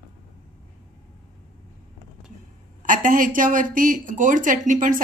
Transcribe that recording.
आता ह्याच्यावरती गोड चटणी पण.